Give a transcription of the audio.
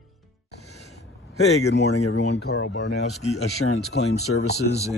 Hey, good morning, everyone. Carl Barnowski, Assurance Claim Services.